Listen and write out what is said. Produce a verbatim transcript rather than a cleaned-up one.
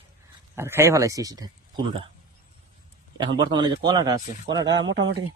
আর খাইয়ে ফেলাইছি সেটা ফুলটা। এখন বর্তমানে যে কলাটা আছে, কলাটা মোটামুটি।